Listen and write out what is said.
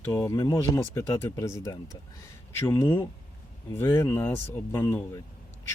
То ми можемо спитати президента, чому ви нас обманули?